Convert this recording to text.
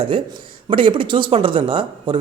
but எப்படி choose பண்ணுறதுன்னா, ஒரு